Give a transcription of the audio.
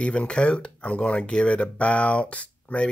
Even coat. I'm going to give it about maybe